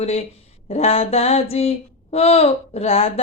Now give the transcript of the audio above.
રે. રાધાજી હો રાધા.